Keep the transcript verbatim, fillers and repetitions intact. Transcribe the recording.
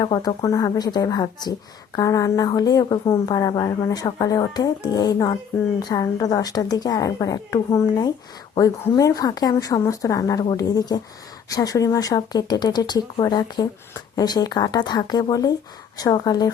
কতক্ষণ হবে সেটাই ভাবছি, কারণ রান্না হলেই ওকে ঘুম পাড়াবার, মানে সকালে ওঠে দিয়ে এই ন সাড়ে নটা দশটার দিকে আর একবার একটু ঘুম নেয়। ওই ঘুমের ফাঁকে আমি সমস্ত রান্নার করি। এদিকে শাশুড়ি মা সব কেটে টেটে ঠিক করে রাখে, সেই কাটা থাকে বলেই সকালে।